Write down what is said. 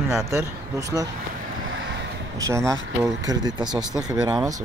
Akkumulyator, do'stlar. O'sha naqd pul, kredit asosida qilib beramiz.